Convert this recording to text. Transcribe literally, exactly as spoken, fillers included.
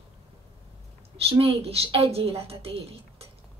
S mégis egy életet él itt.